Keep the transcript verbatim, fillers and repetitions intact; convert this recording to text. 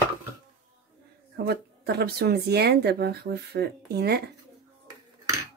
هو طربته مزيان، دابا نخوي في اناء.